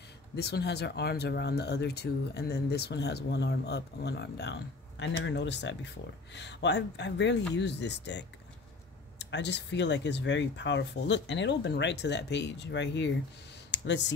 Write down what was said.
This one has her arms around the other two, and then this one has one arm up and one arm down. I never noticed that before. Well, I rarely use this deck. I just feel like it's very powerful. Look, and it opened right to that page right here. Let's see.